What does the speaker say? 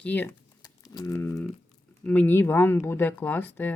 Які мені вам буде класти.